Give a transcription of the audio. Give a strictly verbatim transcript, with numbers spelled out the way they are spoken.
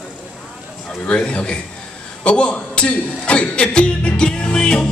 Are we ready? Okay. A one, two, three. If you give me your